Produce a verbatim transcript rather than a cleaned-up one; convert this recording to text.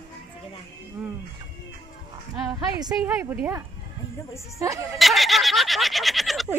Sige na. Mm. Ah, hi, say hi po diha. Ay, no, maisistorya ba?